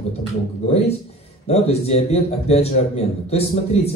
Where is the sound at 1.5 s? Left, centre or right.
Left.